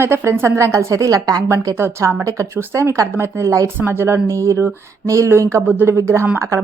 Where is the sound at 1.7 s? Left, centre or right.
Right.